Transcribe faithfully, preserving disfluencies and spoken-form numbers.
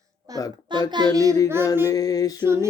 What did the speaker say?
পাক পাখালির গানে শুনি।